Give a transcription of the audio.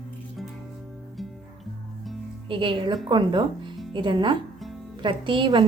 ಹೀಗೆ ಎಳ್ಕೊಂಡು ಇದನ್ನು ಪ್ರತಿ ಒಂದು.